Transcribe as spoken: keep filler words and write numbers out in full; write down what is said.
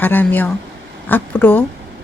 바라며 앞으로.